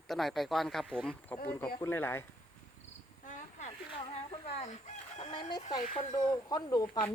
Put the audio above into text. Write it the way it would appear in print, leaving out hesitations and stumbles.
ตาหน่อยไปก่อนครับผม ขอบคุณขอบคุณหลาย ค่ะพี่น้องฮะคุณบ้านทำไมไม่ใส่คนดูคนดูปัน